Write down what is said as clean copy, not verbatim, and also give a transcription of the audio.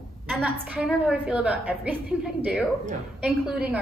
And that's kind of how I feel about everything I do, including